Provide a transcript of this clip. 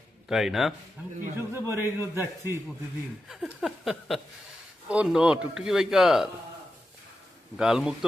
তাই না? আমি কৃষক যে বরে যাচ্ছি প্রতিদিন। ও নো, টুকটুকি বাইকার গাল মুখ তো।